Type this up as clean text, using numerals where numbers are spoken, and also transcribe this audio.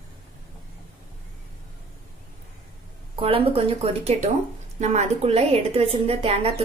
குழம்பு கொஞ்சம் கொதிக்கட்டும். நம்ம அதுக்குள்ள எடுத்து வச்சிருந்த தேங்காய்